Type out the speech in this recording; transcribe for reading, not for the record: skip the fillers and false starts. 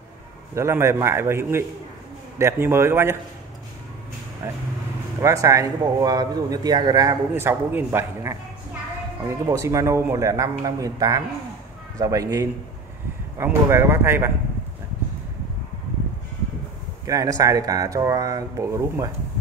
Rất là mềm mại và hữu nghị, đẹp như mới các bác nhé. Đấy. Các bác xài những cái bộ ví dụ như Tiagra 4600, 4700 chẳng hạn, hoặc những cái bộ Shimano 105 5800 giờ 7000, các bác mua về các bác thay vào. Cái này nó xài được cả cho bộ group 10.